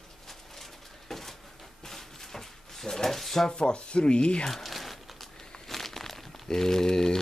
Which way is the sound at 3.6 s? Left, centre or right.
Left.